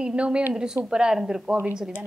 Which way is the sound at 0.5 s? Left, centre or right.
Centre.